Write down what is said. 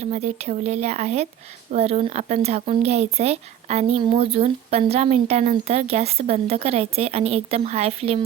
मध्ये ठेवलेल्या आहेत. वरून आपण झाकून घ्यायचं आहे आणि मोजून 15 मिनटानंतर गॅस बंद करायचे आणि एकदम हाय फ्लेम.